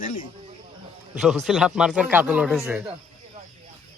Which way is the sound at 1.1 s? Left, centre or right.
Centre.